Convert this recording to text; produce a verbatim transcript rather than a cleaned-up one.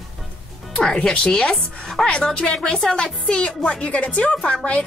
All right, here she is. All right, little drag racer, let's see what you're gonna do if I'm right.